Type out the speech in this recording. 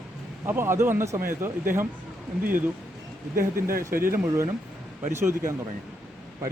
അപ്പോൾ അത് വന്ന സമയത്ത് ഇദ്ദേഹം എന്ത് ചെയ്തു? ഇദ്ദേഹത്തിൻ്റെ ശരീരം മുഴുവനും പരിശോധിക്കാൻ തുടങ്ങി.